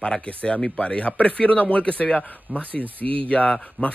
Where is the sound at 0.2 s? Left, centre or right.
Left.